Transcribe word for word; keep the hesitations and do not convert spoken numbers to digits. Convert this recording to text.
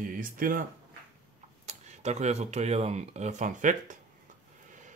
Istina. Tako da eto, to je jedan fun fact.